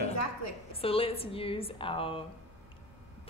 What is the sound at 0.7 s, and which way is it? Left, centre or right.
Speech, centre.